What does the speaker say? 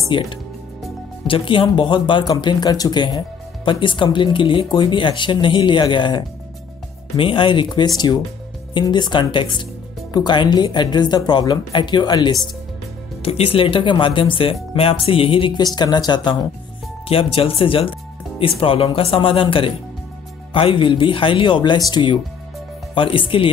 yet. जबकि हम बहुत बार कंप्लेन कर चुके हैं, पर इस कंप्लेन के लिए कोई भी एक्शन नहीं लिया गया है। May I request you in this context to kindly address the problem at your earliest. तो इस लेटर के माध्यम से मैं आपसे यही रिक्वेस्ट करना चाहता हूँ कि आप जल्द से जल्द इस प्रॉब्लम का समाधान करें। I will be highly obliged to you. और इसके लिए।